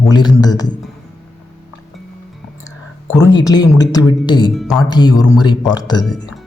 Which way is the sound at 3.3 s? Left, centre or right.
Centre.